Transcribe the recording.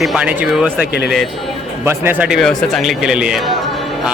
पाण्याची व्यवस्था केलेली आहे, बसण्यासाठी व्यवस्था चांगली केलेली आहे.